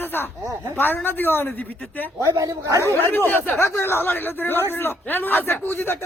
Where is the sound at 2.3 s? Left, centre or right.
Right.